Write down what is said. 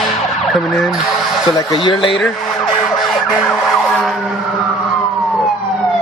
Coming in, so like a year later.